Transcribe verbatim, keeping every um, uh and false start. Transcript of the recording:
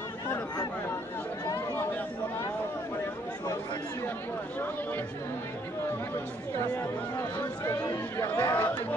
Pour le peuple.